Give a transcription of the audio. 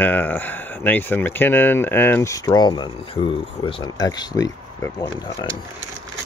Nathan MacKinnon and Stralman, who was an ex-Leaf at one time.